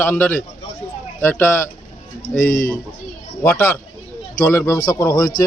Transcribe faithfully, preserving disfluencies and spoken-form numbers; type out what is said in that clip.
আন্ডারে একটা এই ওয়াটার জলের ব্যবস্থা করা হয়েছে।